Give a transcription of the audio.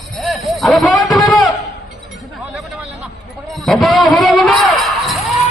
అలా పోవద్దు మీరు. పెద్దగా దూరంగా ఉండు.